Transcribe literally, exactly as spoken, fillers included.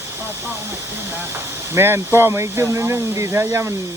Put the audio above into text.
ก็ต้องมาขึ้นนะ แม่นก็มาอีกตึมนิดนึงดีแท้ย่ามัน.